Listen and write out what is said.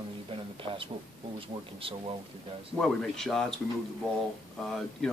Than you've been in the past. What was working so well with you guys? Well, we made shots, we moved the ball.